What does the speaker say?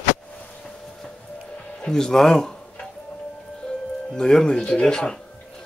Не знаю. Наверное, интересно.